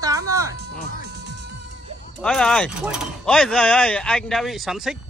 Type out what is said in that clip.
8 rồi. Ôi giời. Ôi giời ơi, anh đã bị xoắn xích.